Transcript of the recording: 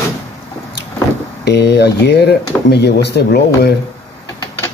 Ayer me llegó este blower.